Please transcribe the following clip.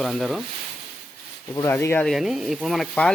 అందరూ. ఇప్పుడు అది కాదు కానీ ఇప్పుడు మనకు పాలు.